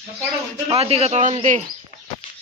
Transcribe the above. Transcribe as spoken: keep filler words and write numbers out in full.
आदि का तो आंदे।